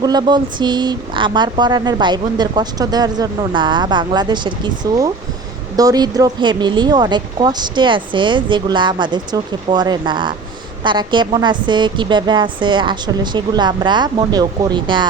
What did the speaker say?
এগুলো বলছি আমার পরাণের ভাই বোনদের কষ্ট দেওয়ার জন্য না, বাংলাদেশের কিছু দরিদ্র ফ্যামিলি অনেক কষ্টে আছে, যেগুলো আমাদের চোখে পড়ে না। তারা কেমন আছে, কিভাবে আছে, আসলে সেগুলো আমরা মনেও করি না।